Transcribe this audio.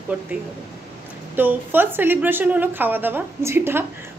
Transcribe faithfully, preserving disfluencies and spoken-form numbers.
করতেই হবে। তো ফার্স্ট সেলিব্রেশন হলো খাওয়া দাওয়া, যেটা।